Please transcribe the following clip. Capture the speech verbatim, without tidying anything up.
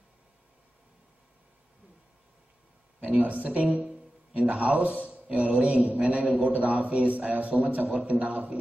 When you are sitting in the house, you are worrying, when I will go to the office, I have so much of work in the office.